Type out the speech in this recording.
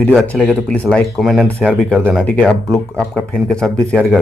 Video अच्छा लगे तो please like comment and share भी कर देना, ठीक है। आप लोग आपका फ्रेंड के साथ भी शेयर कर।